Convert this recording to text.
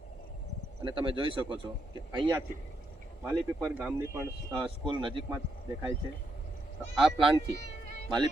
અને તમે જોઈ શકો છો કે અહીંયાથી માલીપીપર ગામની પણ સ્કૂલ નજીકમાં જ દેખાય છે. તો આ પ્લાનથી માલી.